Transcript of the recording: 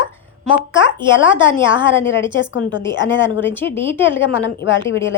మొక్క ఎలా దాని ఆహారాన్ని రెడీ చేసుకుంటుంది అనే దాని గురించి డీటెయిల్గా మనం ఇవాళ వీడియోలో.